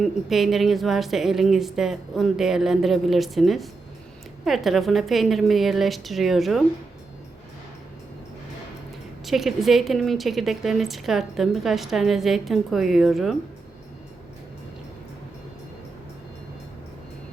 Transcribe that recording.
Peyniriniz varsa elinizde onu değerlendirebilirsiniz. Her tarafına peynirimi yerleştiriyorum. Zeytinimin çekirdeklerini çıkarttım. Birkaç tane zeytin koyuyorum.